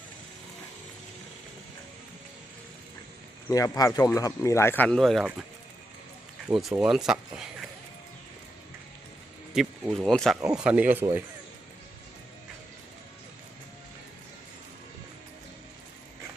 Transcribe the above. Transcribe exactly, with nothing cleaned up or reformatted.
นี่ครับภาพชมนะครับ มีหลายคันด้วยนะครับ อู่สวนศักดิ์ จิ๊บอู่สวนศักดิ์โอ้คันนี้ก็สวย